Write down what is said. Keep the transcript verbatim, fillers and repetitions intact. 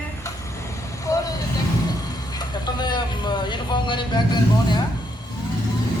ఎట్టుంది యూనిఫామ్ కానీ బ్యాగ్ కానీ బాగున్నాయా?